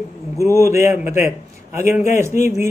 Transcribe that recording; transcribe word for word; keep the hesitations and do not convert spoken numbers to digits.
गुरुदय मत। आगे उनका इसलिए।